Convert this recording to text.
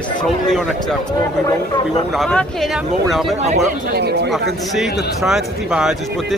It's totally unacceptable. We won't have it. We won't have it. And I can see they're trying to divide us, but this.